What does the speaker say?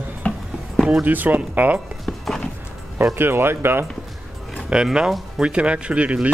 Pull this one up. Okay, like that. And now we can actually release.